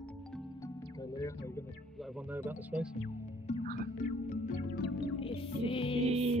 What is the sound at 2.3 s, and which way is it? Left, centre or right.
Speech, centre.